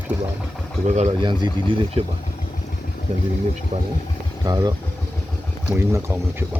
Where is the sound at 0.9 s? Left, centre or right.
Right.